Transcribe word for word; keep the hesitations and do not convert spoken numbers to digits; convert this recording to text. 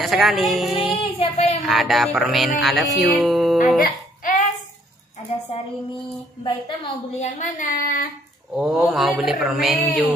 Sekali. Siapa yang mau Ada beli permen I love you. Ada es, ada sarimi. Mbak Ita mau beli yang mana? Oh, mau beli permen.